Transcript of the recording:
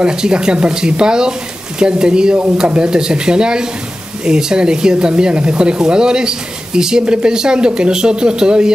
Las chicas que han participado y que han tenido un campeonato excepcional, se han elegido también a los mejores jugadores y siempre pensando que nosotros todavía.